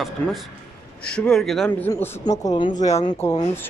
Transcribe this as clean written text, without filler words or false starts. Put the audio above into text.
Şaftımız. Şu bölgeden bizim ısıtma kolonumuz ve yangın kolonumuz.